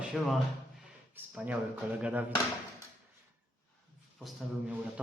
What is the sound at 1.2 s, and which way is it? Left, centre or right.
Speech, right.